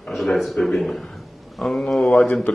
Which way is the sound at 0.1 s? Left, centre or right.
Centre.